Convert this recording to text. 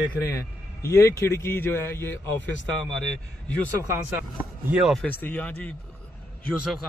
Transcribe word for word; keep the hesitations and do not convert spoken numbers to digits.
देख रहे हैं, ये खिड़की जो है, ये ऑफिस था हमारे यूसुफ खान साहब। ये ऑफिस थी यहाँ जी यूसुफ खान।